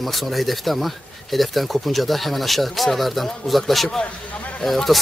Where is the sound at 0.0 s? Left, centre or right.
Centre.